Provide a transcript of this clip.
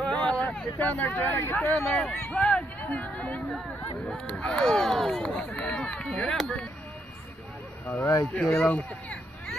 Get down there, Jenna. Get down there. Good effort. All right, Caleb.